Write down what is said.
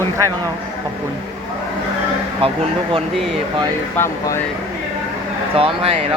คุณค่ายมังเอาขอบคุณ ขอบคุณทุกคนที่คอยปั้มคอย ซ้อมให้แล้ว